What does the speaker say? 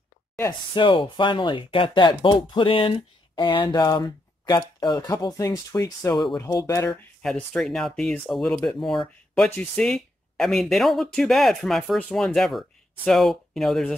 Yes, so finally got that bolt put in and got a couple things tweaked so it would hold better. Had to straighten out these a little bit more. But you see, I mean, they don't look too bad for my first ones ever. So, you know, there's a